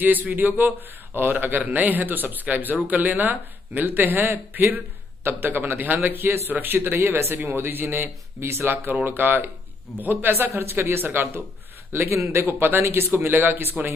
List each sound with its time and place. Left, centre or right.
0.0 s speech: right
4.3 s speech: right
5.2 s speech: right
7.4 s speech: right
9.0 s speech: right
10.5 s speech: right
12.4 s speech: right